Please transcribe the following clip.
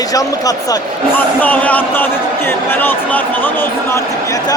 Heyecan mı katsak? Hatta ve hatta dedim ki penaltılar falan olsun artık yeter.